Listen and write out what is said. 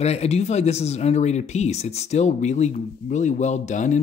But I do feel like this is an underrated piece. It's still really, really well done in